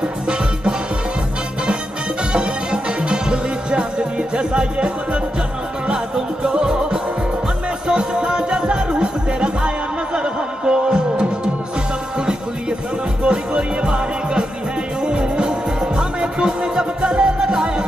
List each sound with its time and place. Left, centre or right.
2.3 s music: right
13.2 s music: right
17.5 s music: right